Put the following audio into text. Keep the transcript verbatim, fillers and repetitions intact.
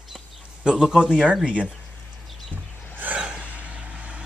Look, look out in the yard, Regan.